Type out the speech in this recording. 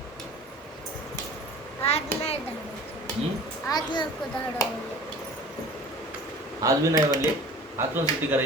आज नाही धाडायचं. हं? आज नको धाडावं. आज बी नाही म्हणले, आज पण सुट्टी करायची.